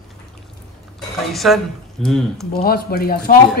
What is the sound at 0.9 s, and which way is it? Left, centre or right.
Speech, centre.